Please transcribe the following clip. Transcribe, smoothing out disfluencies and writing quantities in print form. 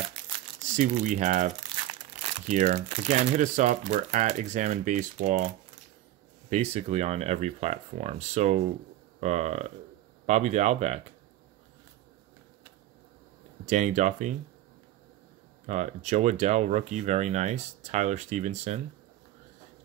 See what we have here. Again, hit us up. We're at Examine Baseball, basically on every platform. So, Bobby Dalbec, Danny Duffy, Jo Adell, rookie, very nice. Tyler Stephenson,